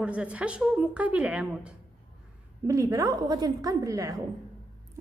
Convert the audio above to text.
غرزه حشو مقابل عمود بالابره، وغادي نبقى نبلعهم.